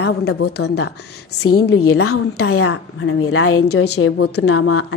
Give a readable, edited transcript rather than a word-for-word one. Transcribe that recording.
ఉండబోతోందా, సీన్లు ఎలా ఉంటాయా, మనం ఎలా ఎంజాయ్ చేయబోతున్నామా.